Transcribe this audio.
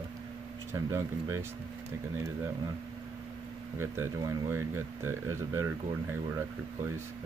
Tim Duncan base. I think I needed that one. I got that Dwyane Wade. Got that. There's a better Gordon Hayward I could replace.